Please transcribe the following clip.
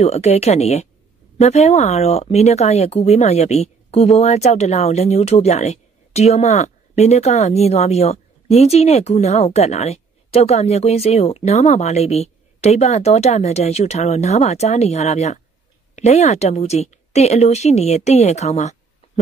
ကိုအကဲခတ်နေရဲ့။မဖဲဝါကတော့မင်းနကရဲ့ဂူဘေးမှာရက်ပြီးဂူဘောကကြောက်တလားကိုလက်ညှိုးထိုးပြတယ်။ဒီတော့မှမင်းနကကမြင်သွားပြီးတော့မြင်းကြီးနဲ့ဂူနာကိုကတ်လာတယ်။ကြောက်ကမျက်ကွင်းစေးကိုနားမှာပါလိမ့်ပြီးဒိဗ္ဗသောတမန္တန်ယူထားတော့နားပါကြားနေရတာဗျ။လက်ရတက်မှုကြီးတင်အလိုရှိနေရဲ့တင့်ရဲ့ခေါင်းမှာ။